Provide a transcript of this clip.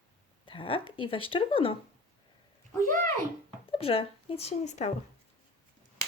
Tak, i weź czerwoną. Ojej! Dobrze, nic się nie stało.